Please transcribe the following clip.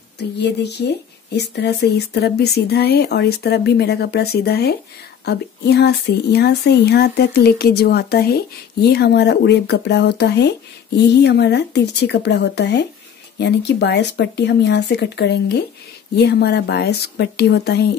तो ये देखिए इस तरह से इस तरफ भी सीधा है और इस तरफ भी मेरा कपड़ा सीधा है। अब यहाँ से यहाँ तक लेके जो आता है ये हमारा उरेब कपड़ा होता है, यही हमारा तिरछे कपड़ा होता है, यानी कि बायस पट्टी हम यहाँ से कट करेंगे। ये हमारा बायस पट्टी होता है।